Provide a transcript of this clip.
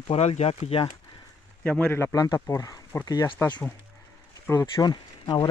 Temporal, ya que ya muere la planta porque ya está su producción. Ahora.